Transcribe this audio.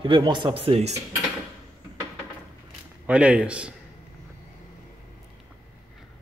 Quer ver? Vou mostrar pra vocês. Olha isso.